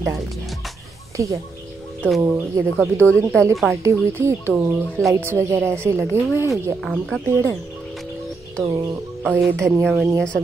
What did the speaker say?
डाल दिया, ठीक है। तो ये देखो अभी 2 दिन पहले पार्टी हुई थी तो लाइट्स वगैरह ऐसे लगे हुए हैं। ये आम का पेड़ है तो, और ये धनिया वनिया सब।